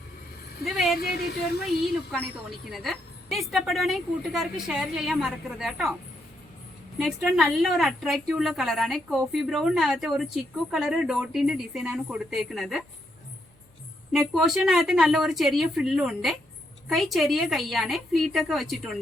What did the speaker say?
ഇത് വെയർ ചെയ്തിട്ട് വരുമ്പോൾ ഈ ലുക്കാണ് തോന്നിക്കുന്നത്. ഇത് ഇഷ്ടപ്പെടുവാണെങ്കിൽ കൂട്ടുകാർക്ക് ഷെയർ ചെയ്യാൻ മറക്കരുത് കേട്ടോ. നെക്സ്റ്റ് വൺ നല്ല ഒരു അട്രാക്റ്റീവ് ഉള്ള കളറാണ്. കോഫി ബ്രൗണിനകത്ത് ഒരു ചിക്കു കളർ ഡോട്ടിന്റെ ഡിസൈൻ ആണ് കൊടുത്തേക്കുന്നത്. നെക്ക് പോർഷനകത്ത് നല്ല ഒരു ചെറിയ ഫ്രില്ലുണ്ട്. കൈ ചെറിയ കൈയാണ്, ഫ്ലീറ്റ് ഒക്കെ വെച്ചിട്ടുണ്ട്.